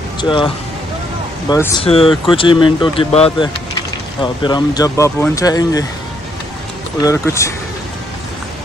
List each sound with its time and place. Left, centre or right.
0.2 s speech: centre
1.5 s speech: centre
7.0 s speech: centre